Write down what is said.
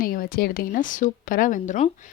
நீங்கள் வச்சு எடுத்திங்கன்னா சூப்பராக வெந்துடும்.